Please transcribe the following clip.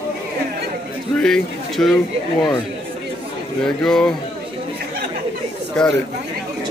3, 2, 1. There you go. Got it.